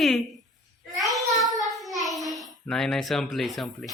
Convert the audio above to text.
नाही, नाही, संपले संपले.